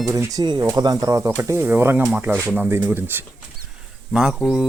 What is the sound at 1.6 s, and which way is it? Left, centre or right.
Speech, right.